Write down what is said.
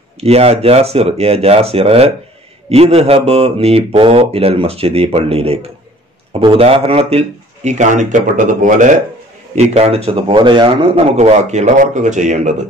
യാ ജാസിർ, യാ ജാസിർ, ഇദ്ഹബ് നീ പോ, ഇലൽ മസ്ജിദി പള്ളിയിലേക്ക്. അപ്പോൾ ഉദാഹരണത്തിൽ ഈ കാണിക്കപ്പെട്ടതുപോലെ, ഈ കാണിച്ചതുപോലെയാണ് നമുക്ക് ബാക്കിയുള്ള വർക്കൊക്കെ ചെയ്യേണ്ടത്.